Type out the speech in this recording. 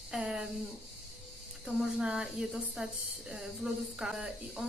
To można je dostać w lodówkach i